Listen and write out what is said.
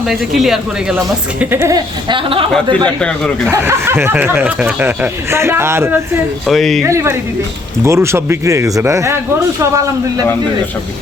আমরা এই যে ক্লিয়ার করে গেলাম আজকে। এখন আমাদের 3 লাখ টাকা গরু কিনছে। আর ওই ডেলিভারি দিতে। গরু সব বিক্রি হয়ে গেছে না? হ্যাঁ, গরু সব আলহামদুলিল্লাহ বিক্রি হয়েছে। আলহামদুলিল্লাহ সব।